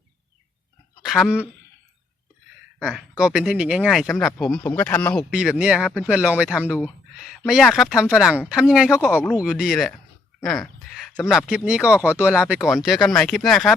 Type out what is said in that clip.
ค้ำ ก็เป็นเทคนิคง่ายๆสำหรับผม ผมก็ทำมา6 ปีแบบนี้ครับ เพื่อนๆลองไปทำดู ไม่ยากครับทำฝรั่งทำยังไงเขาก็ออกลูกอยู่ดีแหละ สำหรับคลิปนี้ก็ขอตัวลาไปก่อนเจอกันใหม่คลิปหน้าครับ